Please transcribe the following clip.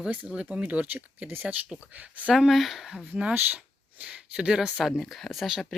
Висадили помідорчик 50 штук. Саме в наш сюди розсадник. Саша.